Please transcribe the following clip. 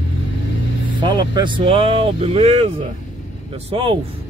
Fala pessoal, beleza? Pessoal,